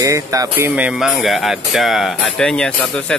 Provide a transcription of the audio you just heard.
Tapi memang nggak ada. Adanya satu set.